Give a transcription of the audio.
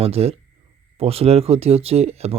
আমাদের ফসলের ক্ষতি হচ্ছে এবং।